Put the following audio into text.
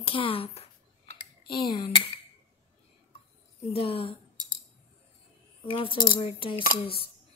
Cap and the leftover dices.